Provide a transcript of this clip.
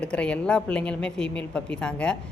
எடுக்கிற எல்லா பிள்ளைங்களுமே ஃபீமேல் பப்பி தாங்க.